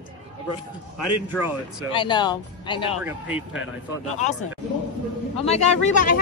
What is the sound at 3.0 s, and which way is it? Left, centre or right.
Speech, centre.